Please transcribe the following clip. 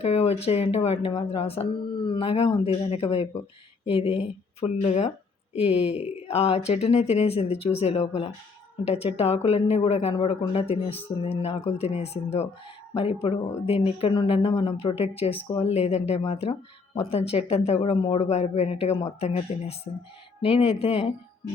చక్కగా వచ్చాయంటే వాటిని మాత్రం సన్నగా ఉంది వెనక వైపు. ఇది ఫుల్గా ఆ చెట్టునే తినేసింది చూసే లోపల. అంటే ఆ చెట్టు ఆకులన్నీ కూడా కనబడకుండా తినేస్తుంది, ఎన్ని ఆకులు తినేసిందో. మరి ఇప్పుడు దీన్ని ఇక్కడ నుండన్నా మనం ప్రొటెక్ట్ చేసుకోవాలి, లేదంటే మాత్రం మొత్తం చెట్టు అంతా కూడా మోడు బారిపోయినట్టుగా మొత్తంగా తినేస్తుంది. నేనైతే.